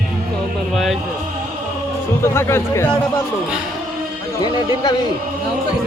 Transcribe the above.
চন্দন ভাই আইছে। শুধু থাকো আজকে। ডিম খাবি?